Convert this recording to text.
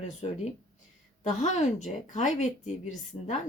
söyleyeyim. Daha önce kaybettiği birisinden.